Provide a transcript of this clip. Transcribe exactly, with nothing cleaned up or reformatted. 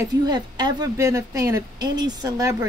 If you have ever been a fan of any celebrity,